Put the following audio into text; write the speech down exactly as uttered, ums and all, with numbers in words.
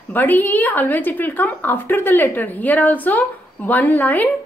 Badi E always it will come after the letter. Here also one line.